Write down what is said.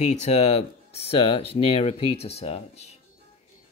Repeater search, near repeater search.